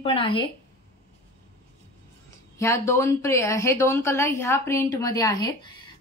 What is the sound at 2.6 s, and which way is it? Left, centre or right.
A woman's voice, centre.